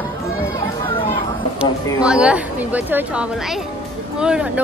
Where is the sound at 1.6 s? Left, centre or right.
Centre.